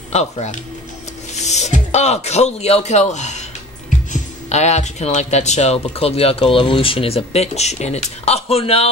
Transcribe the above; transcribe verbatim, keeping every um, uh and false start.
Oh, crap. Oh, Code Lyoko. I actually kind of like that show, but Code Lyoko Evolution is a bitch, and it's... Oh, no!